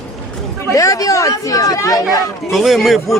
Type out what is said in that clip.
Де авіація? Коли ми будемо.